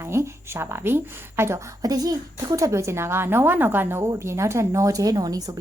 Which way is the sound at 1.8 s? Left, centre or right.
Right.